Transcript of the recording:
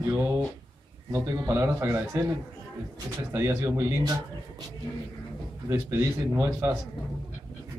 Yo no tengo palabras para agradecerles. Esta estadía ha sido muy linda. Despedirse no es fácil.